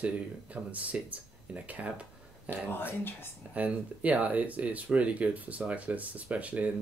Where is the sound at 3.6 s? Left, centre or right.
Right.